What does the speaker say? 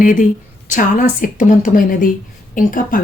అనేది చాలా శక్తివంతమైనది, ఇంకా.